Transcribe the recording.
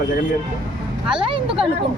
జగన్ గారికి? అలా ఎందుకు అనుకుంటారు?